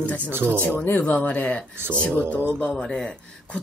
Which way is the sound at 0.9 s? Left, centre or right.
Left.